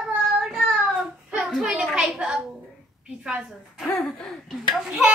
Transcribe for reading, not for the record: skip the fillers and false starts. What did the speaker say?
Put toilet paper up your trousers. Okay.